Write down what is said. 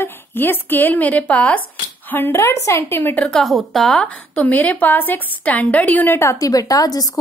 ये स्केल मेरे पास 100 सेंटीमीटर का होता तो मेरे पास एक स्टैंडर्ड यूनिट आती बेटा, जिसको